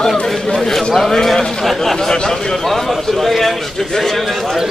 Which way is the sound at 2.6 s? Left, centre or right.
Centre.